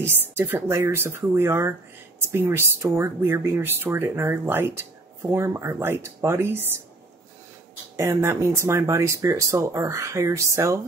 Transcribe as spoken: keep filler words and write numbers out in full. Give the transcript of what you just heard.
These different layers of who we are. It's being restored. We are being restored in our light form, our light bodies. And that means mind, body, spirit, soul, our higher self.